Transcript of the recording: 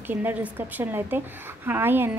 కింద డిస్క్రిప్షన్లో అయితే హాయ్ అని.